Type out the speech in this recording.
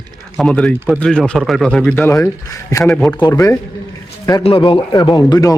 আমাদের এই 35 নং সরকারি প্রাথমিক বিদ্যালয়ে এখানে ভোট করবে 1 নং এবং 2 নং।